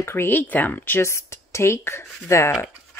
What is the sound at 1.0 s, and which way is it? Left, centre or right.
Speech, left.